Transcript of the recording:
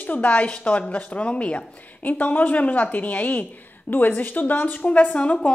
Estudar a história da astronomia. Então, nós vemos na tirinha aí duas estudantes conversando com